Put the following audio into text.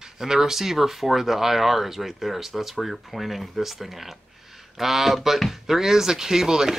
And the receiver for the IR is right there, so that's where you're pointing this thing at. But there is a cable that